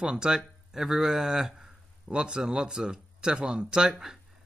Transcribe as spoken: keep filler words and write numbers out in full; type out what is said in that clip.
Teflon tape everywhere. Lots and lots of Teflon tape.